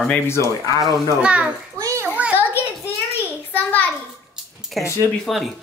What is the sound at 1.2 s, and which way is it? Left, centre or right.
Speech, centre.